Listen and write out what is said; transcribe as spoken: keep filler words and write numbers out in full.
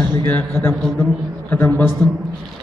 Sahnaga qadam qildim, qadam bosdim.